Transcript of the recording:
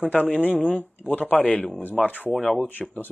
Conectado em nenhum outro aparelho, um smartphone, algo do tipo. Então, se